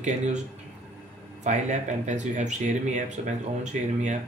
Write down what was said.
You can use file app, and friends, you have ShareMe app. So friends, on ShareMe app.